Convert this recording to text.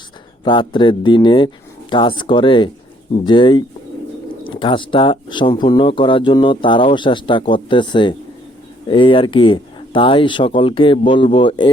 রাত্রের দিনে কাজ করে, যেই কাজটা সম্পূর্ণ করার জন্য তারাও চেষ্টা করতেছে, এই আর কি। তাই সকলকে বলবো।